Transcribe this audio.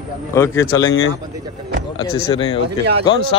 Okay चलेंगे, अच्छे से रहें। ओके कौन सा?